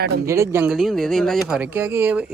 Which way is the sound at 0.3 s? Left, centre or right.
Centre.